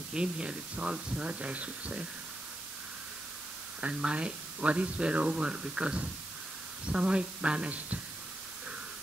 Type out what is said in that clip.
Came here, it's all Sahaj, I should say. And my worries were over because somehow it managed.